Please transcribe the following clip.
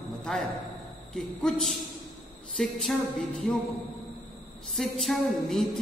बताया कि कुछ शिक्षण विधियों को शिक्षण नीति।